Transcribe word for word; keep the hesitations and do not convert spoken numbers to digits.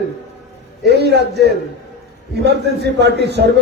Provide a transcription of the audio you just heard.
এই রাজ্যের ইমার্জেন্সি পার্টির সর্ব।